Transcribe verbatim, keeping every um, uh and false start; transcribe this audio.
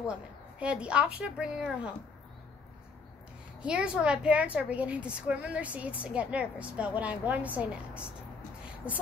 Woman. He had the option of bringing her home. Here's where my parents are beginning to squirm in their seats and get nervous about what I'm going to say next. The